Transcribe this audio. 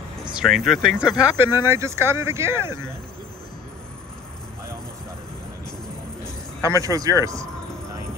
Stranger things have happened and I just got it again. I almost got it again. I needed one more. How much was yours? 90.